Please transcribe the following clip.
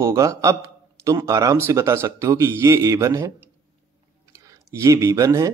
होगा। अब तुम आराम से बता सकते हो कि ये A1 है, ये B1 है।